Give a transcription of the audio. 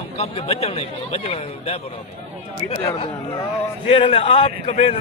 کپ کے بھڄݨ نہیں پوندا، بھڄݨ ڈے پوندا۔ جیڑھلے آپ کپے۔